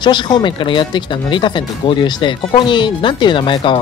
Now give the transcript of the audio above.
銚子方面からやってきた成田線と合流して、ここに何ていう名前か